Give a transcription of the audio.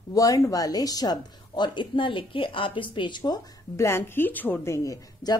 वर्ण वाले शब्द, और इतना लिख के आप इस पेज को ब्लैंक ही छोड़ देंगे। जब